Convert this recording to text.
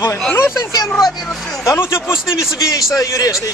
Nu suntem robii lui Sâlbu. Dar nu te-a pus nimeni să vii aici să aiurești.